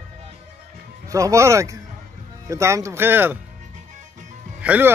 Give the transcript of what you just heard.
شو أخبارك؟ كنت عم بخير. حلوة.